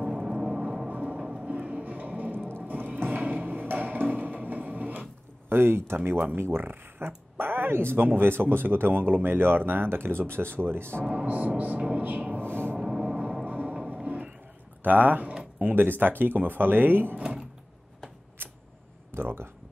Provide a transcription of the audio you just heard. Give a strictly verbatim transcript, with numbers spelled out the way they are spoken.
Eita, meu amigo, rapaz. Vamos ver se eu consigo ter um ângulo melhor, né? Daqueles obsessores. Tá? Um deles tá aqui, como eu falei. Droga.